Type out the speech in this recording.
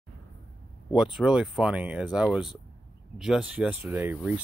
What's really funny is I was just yesterday